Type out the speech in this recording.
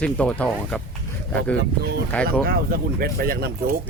สิงโตทองครับก็คือขายโค ข้าวสกุลเพชรไปยังนำโชค